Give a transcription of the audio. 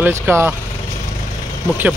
College का मुख्य।